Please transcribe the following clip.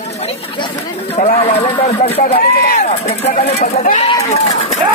चला व्हॉलेंटियर्स लक्ष गाडीकडे, प्रेक्षकांनी.